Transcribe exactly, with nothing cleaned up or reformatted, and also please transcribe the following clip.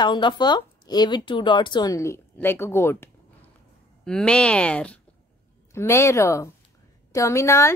Sound of a A with two dots only, like a goat. Mare, Mare. Terminal.